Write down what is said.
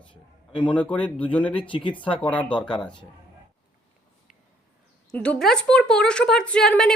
আমি মনে করি দুজনেরই চিকিৎসা করার দরকার আছে। দুবরাজপুর পৌরসভার চেয়ারম্যান।